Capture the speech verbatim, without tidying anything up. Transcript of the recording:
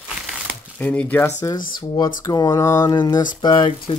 Any guesses what's going on in this bag today?